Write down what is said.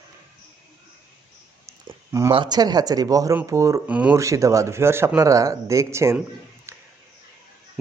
মাছের hatchery, Baharampur, Murshidabad. Viewers, আপনারা দেখছেন।